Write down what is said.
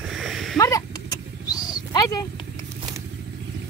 মার দে। এই যে।